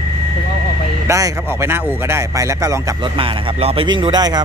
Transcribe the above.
ผมเอาออกไป ได้ครับออกไปหน้าอู่ก็ได้ไปแล้วก็ลองกลับรถมานะครับลองไปวิ่งดูได้ครับ